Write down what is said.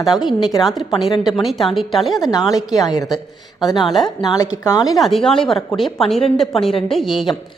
அதாவது இன்றைக்கி ராத்திரி 12 மணி தாண்டிட்டாலே அது நாளைக்கே ஆயிடுது. அதனால் நாளைக்கு காலையில் அதிகாலை வரக்கூடிய 12:12 AM.